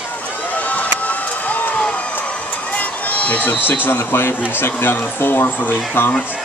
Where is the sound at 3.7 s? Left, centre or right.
Left.